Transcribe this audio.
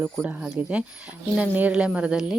ಕೂಡ ಆಗಿದೆ. ಇನ್ನು ನೇರಳೆ ಮರದಲ್ಲಿ.